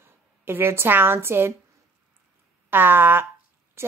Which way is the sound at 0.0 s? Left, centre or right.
Right.